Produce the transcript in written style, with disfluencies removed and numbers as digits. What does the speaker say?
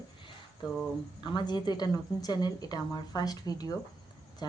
তো আমার যেহেতু এটা নতুন চ্যানেল, এটা আমার ফার্স্ট ভিডিও।